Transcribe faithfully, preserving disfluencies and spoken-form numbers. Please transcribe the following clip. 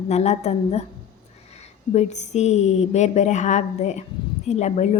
ಅದನ್ನೆಲ್ಲ ತಂದು ಬಿಡಿಸಿ ಬೇರೆ ಬೇರೆ ಹಾಕಿದೆ. ಇಲ್ಲ ಬೆಳ್ಳುಳ್ಳಿ.